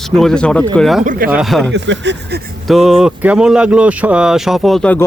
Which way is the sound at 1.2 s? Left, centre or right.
Centre.